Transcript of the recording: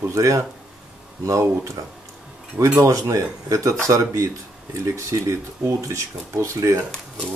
Пузыря на утро. Вы должны этот сорбит или ксилит утречком после